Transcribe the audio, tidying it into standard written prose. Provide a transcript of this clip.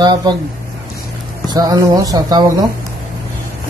Sa ano mo, sa tawag no?